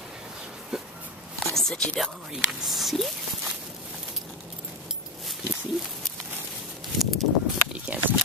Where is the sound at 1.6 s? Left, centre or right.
Centre.